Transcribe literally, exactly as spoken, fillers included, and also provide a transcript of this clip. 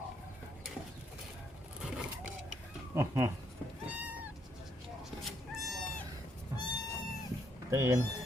อื้อหือ ตื่น